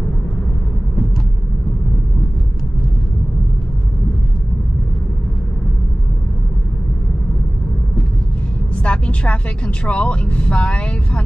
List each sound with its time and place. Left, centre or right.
8.8 s speech: left